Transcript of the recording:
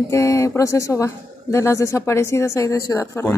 ¿En qué proceso va de las desaparecidas ahí de Ciudad Fernández?